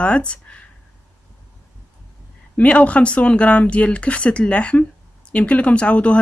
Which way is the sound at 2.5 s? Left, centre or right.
Left.